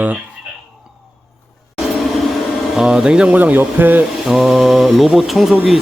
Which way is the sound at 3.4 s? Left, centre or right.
Right.